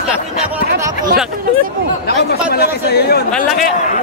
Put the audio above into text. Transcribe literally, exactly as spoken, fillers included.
Hindi ako natatakot. Naku, mas malaki sa'yo yun. Ang laki.